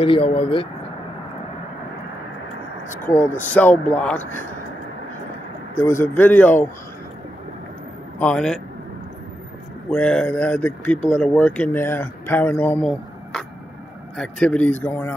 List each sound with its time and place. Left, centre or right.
0.0 s speech: left
2.9 s speech: centre
5.8 s speech: centre
8.2 s speech: centre
9.8 s speech: centre